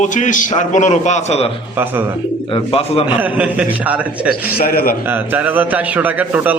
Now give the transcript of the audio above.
25 আর 15, 5000। 5000। 5000 না, 4.5। 4000। হ্যাঁ, 4400 টাকা টোটাল।